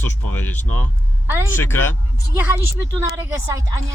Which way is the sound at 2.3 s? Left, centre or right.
Centre.